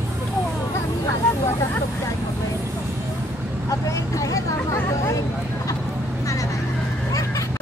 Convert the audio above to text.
ถ้ามีหลายตัวจะตกใจหมดเลย เอาตัวเองใส่ให้เราหน่อยตัวเอง